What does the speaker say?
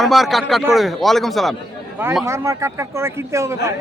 মার কাট কাট করে। ওয়ালাইকুম সালাম। ভাই, মার মার কাট কাট করে কিনতে হবে ভাই।